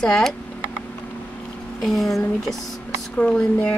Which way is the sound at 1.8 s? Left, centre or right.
Centre.